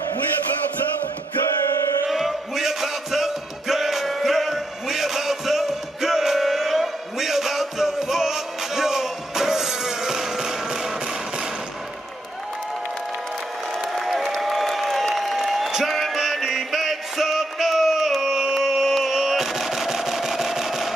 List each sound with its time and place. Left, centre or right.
2.0 s music: centre
13.9 s applause: centre
15.1 s a sound: centre